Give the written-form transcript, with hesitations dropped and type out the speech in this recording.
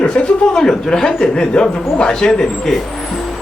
색소폰을 연주를 할 때는 여러분들 꼭 아셔야 되는 게,